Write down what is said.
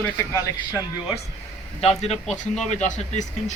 একটা collection viewers, যার যেটা পছন্দ হবে জাস্ট একটা স্ক্রিনশট।